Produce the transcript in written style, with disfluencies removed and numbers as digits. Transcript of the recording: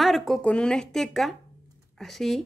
Marco con una esteca, así.